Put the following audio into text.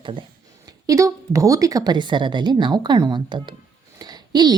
ಇದು ಭೌತಿಕ ಪರಿಸರದಲ್ಲಿ ನಾವು ಕಾಣುವಂಥದ್ದು. ಇಲ್ಲಿ.